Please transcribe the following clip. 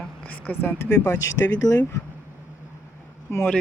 Так сказати, ви бачите відлив. Море.